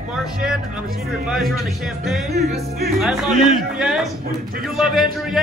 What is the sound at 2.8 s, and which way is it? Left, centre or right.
A man's voice, centre.